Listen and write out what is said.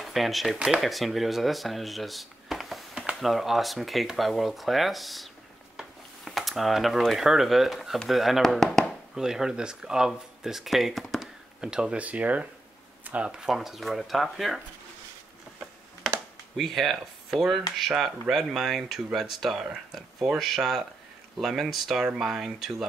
Fan-shaped cake. I've seen videos of this, and it's just another awesome cake by World Class. I never really heard of it. I never really heard of this cake until this year. Performance is right at top here. We have 4-shot Red Mine to Red Star, then 4-shot Lemon Star Mine to